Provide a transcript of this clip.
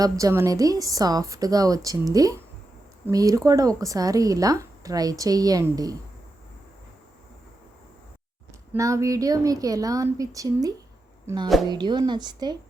గులాబ్ జామ్ అనేది సాఫ్ట్గా వచ్చింది. మీరు కూడా ఒకసారి ఇలా ట్రై చేయండి. నా వీడియో మీకు ఎలా అనిపించింది? నా వీడియో నచ్చితే